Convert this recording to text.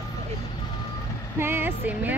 ꞋNé ꞌsị ꞌmía.